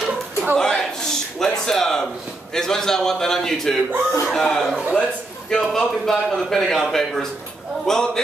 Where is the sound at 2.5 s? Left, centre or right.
Centre.